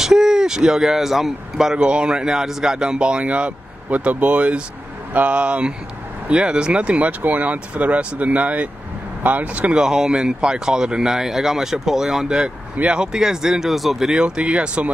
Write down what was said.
Sheesh. Yo guys, I'm about to go home right now. I just got done balling up with the boys. Yeah, there's nothing much going on for the rest of the night. I'm just gonna go home and probably call it a night. I got my Chipotle on deck. Yeah, I hope you guys did enjoy this little video. Thank you guys so much.